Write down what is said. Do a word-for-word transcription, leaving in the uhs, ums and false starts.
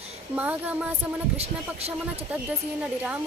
మాఘమాసమున కృష్ణపక్షమున చతుర్దశి నడి రాము.